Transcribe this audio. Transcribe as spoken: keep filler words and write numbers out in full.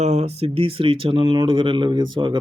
ಸಿದ್ಧಿಶ್ರೀ channel ನೋಡುಗರೆಲ್ಲರಿಗೆ ಸ್ವಾಗತ.